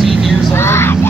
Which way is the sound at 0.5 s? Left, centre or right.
Left.